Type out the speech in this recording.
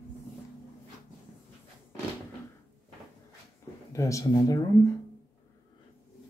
There's another room.